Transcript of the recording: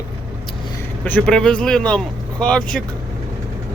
Короче, привезли нам хавчик.